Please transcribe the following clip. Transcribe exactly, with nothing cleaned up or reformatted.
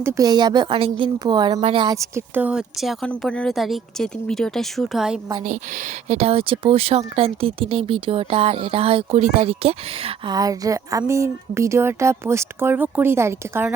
পেয়ে যাবে অনেক দিন পর, মানে আজকে তো হচ্ছে এখন পনেরো তারিখ যেদিন ভিডিওটা শ্যুট হয়, মানে এটা হচ্ছে পৌষ সংক্রান্তির দিনে ভিডিওটা, আর এটা হয় কুড়ি তারিখে। আর আমি ভিডিওটা পোস্ট করব কুড়ি তারিখে, কারণ।